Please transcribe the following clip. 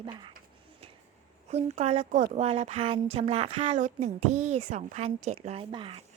บาท คุณกรกฎ วรพันธ์ ชำระค่ารถหนึ่งที่ 2,700 บาท